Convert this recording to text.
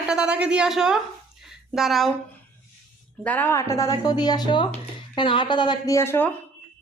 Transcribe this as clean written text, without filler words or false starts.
আটটা দাদাকে দিয়ে আসো। দাঁড়াও দাঁড়াও, আটটা দাদাকেও দিয়ে আসো। কেন, আটটা দাদাকে দিয়ে আসো।